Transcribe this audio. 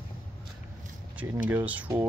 Jaden goes for